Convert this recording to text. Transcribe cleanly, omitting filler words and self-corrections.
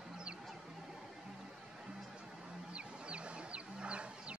(no speech)